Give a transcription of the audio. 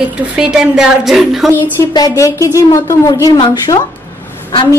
একটু free time দেওয়ার জন্য। নিয়েছি প্রায় 1.5 কেজির মতো মুরগির মাংস। আমি